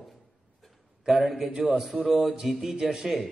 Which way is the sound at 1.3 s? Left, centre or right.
Right.